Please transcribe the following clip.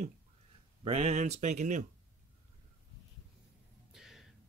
Brand spanking new.